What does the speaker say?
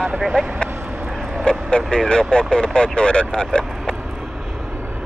The Great Lakes. 1704, clear departure, radar contact.